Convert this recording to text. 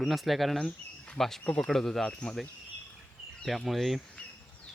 नसल्याकारणानं बाष्प पकडत होतं आतमध्ये, त्यामुळे.